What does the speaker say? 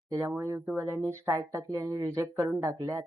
त्याच्यामुळे यूट्यूबवाल्यांनी स्ट्राईक टाकली आणि रिजेक्ट करून टाकले.